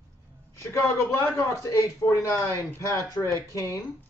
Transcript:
Chicago Blackhawks to 849, Patrick Kane.